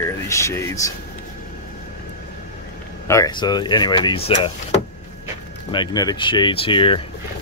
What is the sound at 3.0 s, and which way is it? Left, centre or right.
Speech, centre.